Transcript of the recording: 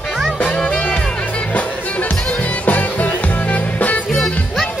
Mom, come here. Look.